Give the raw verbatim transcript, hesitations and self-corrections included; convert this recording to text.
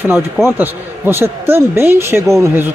Afinal de contas, você também chegou no resultado.